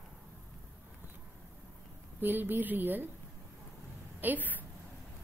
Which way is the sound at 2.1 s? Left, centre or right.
Right.